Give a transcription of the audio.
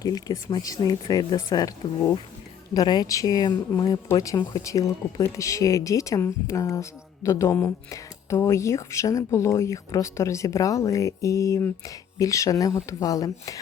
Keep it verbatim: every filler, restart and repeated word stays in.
Наскільки смачний цей десерт був. До речі, ми потім хотіли купити ще дітям е, додому, то їх вже не було, їх просто розібрали і більше не готували.